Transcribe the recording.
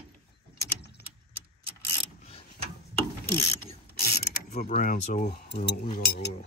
Flip around so we don't lose all our oil.